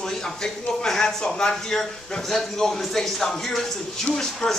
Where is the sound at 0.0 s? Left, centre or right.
Centre.